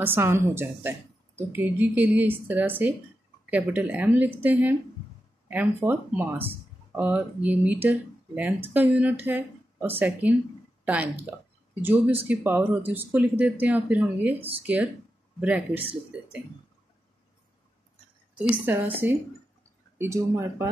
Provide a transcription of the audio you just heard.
आसान हो जाता है। तो केजी के लिए इस तरह से कैपिटल एम लिखते हैं, M for mass, और ये मीटर लेंथ का यूनिट है और सेकंड टाइम का। जो भी उसकी पावर होती है उसको लिख देते हैं और फिर हम ये स्क्वायर ब्रैकेट्स लिख देते हैं। तो इस तरह से ये जो हमारे पास।